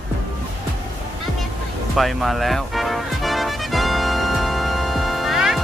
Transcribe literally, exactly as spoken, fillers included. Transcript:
ไฟมาแล้ว